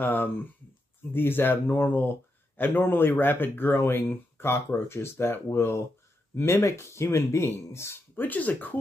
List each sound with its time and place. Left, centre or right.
0.0 s speech: left
8.2 s speech: left